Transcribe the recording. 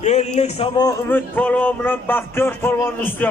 50 somon Umid polvon bilan Baxtiyor polvon ustiga.